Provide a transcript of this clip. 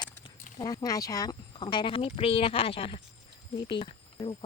นะงาช้างของไทยนะคะมีปลีนะคะงาช้างค่ะมีปลีลูก